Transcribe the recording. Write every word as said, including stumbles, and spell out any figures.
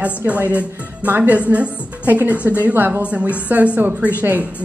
Escalated my business, taken it to new levels, and we so, so appreciate.